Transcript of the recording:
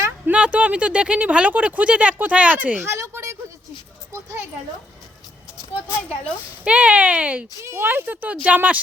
না তো, আমি তো দেখিনি, ভালো করে খুঁজে দেখ কোথায় আছে। ভালো করে খুঁজেছি, কোথায় গেল, কোথায় গেল? এই ওই তো তোর জামার।